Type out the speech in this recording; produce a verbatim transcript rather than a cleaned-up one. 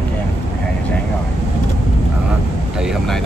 Nha, hai giờ sáng rồi. Đó, thì hôm nay.